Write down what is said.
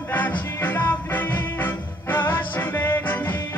That she loved me, 'cause she makes me.